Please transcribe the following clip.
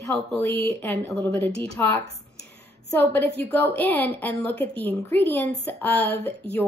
Healthillie and a little bit of detox. So, but if you go in and look at the ingredients of